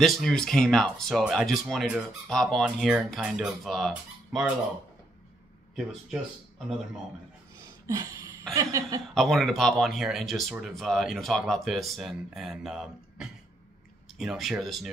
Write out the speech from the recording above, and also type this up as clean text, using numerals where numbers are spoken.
This news came out, so I just wanted to pop on here and kind of, Marlo, give us just another moment. I wanted to pop on here and just sort of, talk about this and share this news.